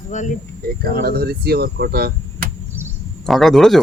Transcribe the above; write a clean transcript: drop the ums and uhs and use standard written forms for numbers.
এই কাঁকড়া ধরেছি আবার কটা। কাঁকড়া ধরেছো?